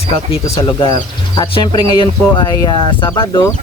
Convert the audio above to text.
Scout dito sa lugar. At syempre ngayon po ay Sabado.